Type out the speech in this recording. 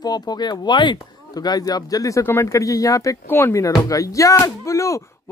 Pop हो गया white. तो गाइस आप जल्दी से कमेंट करिए यहाँ पे कौन विनर होगा। Yes blue.